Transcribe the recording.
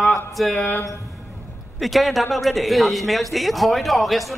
Att Vilka ändamål är det, Hans Majestät? Har idag.